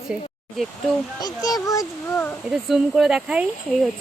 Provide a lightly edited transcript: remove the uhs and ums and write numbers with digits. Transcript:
যে একটু জুম করে দেখাই, এই হচ্ছে।